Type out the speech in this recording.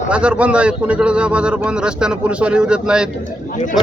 बाजार बंद आहे, कुणीकडे जा बाजार बंद, रस्त्यानं पोलीसवाले येऊ देत नाहीत.